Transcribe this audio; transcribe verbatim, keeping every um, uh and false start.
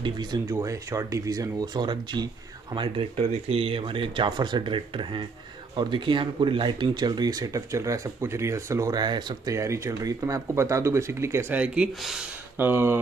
Division जो है, short division, वो सौरभ जी हमारे डायरेक्टर, देखिए ये हमारे जाफ़र सर डायरेक्टर हैं। और देखिए यहाँ पे पूरी लाइटिंग चल रही है, सेटअप चल रहा है, सब कुछ रिहर्सल हो रहा है, सब तैयारी चल रही है। तो मैं आपको बता दूं बेसिकली कैसा है कि आ,